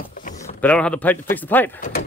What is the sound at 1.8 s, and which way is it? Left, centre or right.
Speech, left.